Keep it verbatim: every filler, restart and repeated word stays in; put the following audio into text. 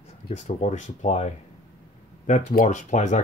I guess the water supply, that water supply is actually